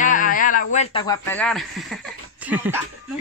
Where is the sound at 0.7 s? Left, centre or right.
Centre.